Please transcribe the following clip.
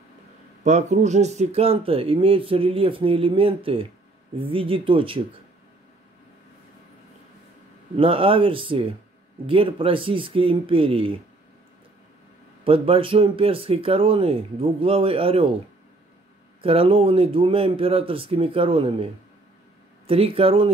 По окружности канта имеются рельефные элементы в виде точек. На аверсе герб Российской империи. Под большой имперской короной двуглавый орел, коронованный двумя императорскими коронами. Три короны.